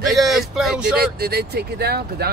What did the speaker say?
Big ass flannel shirt. Did they take it down? Cause I